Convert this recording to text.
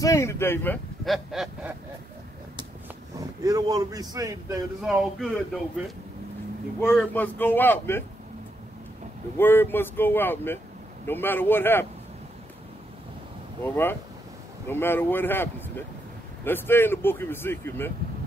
Seen today, man. You don't want to be seen today. It's all good, though, man. The word must go out, man. The word must go out, man. No matter what happens. All right? No matter what happens, man. Let's stay in the book of Ezekiel, man.